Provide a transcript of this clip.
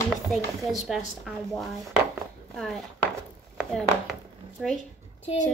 You think is best and why? Alright, ready? 3, 2.